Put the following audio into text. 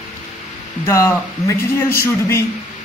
The material should be